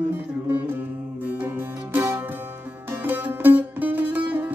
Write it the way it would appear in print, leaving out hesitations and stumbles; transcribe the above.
(no speech)